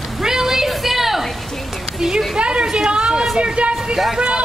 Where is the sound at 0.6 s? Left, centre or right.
Centre.